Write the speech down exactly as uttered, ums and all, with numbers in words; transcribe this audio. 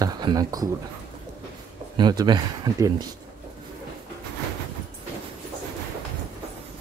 还蛮酷的，因为这边电梯。